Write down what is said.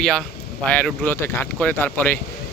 ভায়া রুটগুলোতে ঘাট করে তারপরে।